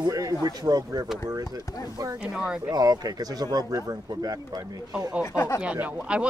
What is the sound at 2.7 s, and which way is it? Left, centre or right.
Speech, right.